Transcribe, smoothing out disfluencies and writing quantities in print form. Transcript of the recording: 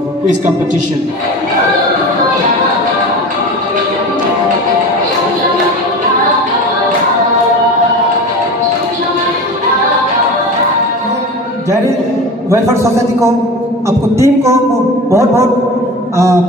Quiz competition. Jari Welfare Society को, आपको team को बहुत बहुत।